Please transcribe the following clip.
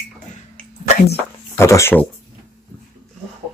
Отходи. Отошел.